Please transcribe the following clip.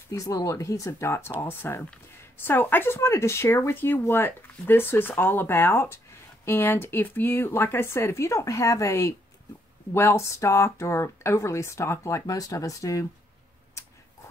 These little adhesive dots also. So I just wanted to share with you what this is all about. And if you, like I said, if you don't have a well-stocked or overly stocked like most of us do,